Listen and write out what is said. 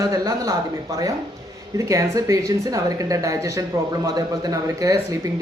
അതല്ല എന്നുള്ള ആദ്യമേ പറയാം. ഇത് ക്യാൻസർ പേഷ്യൻസിന് അവർക്കുണ്ട് ഡൈജഷൻ പ്രോബ്ലം, അതേപോലെ തന്നെ അവർക്ക് സ്ലീപ്പിംഗ്.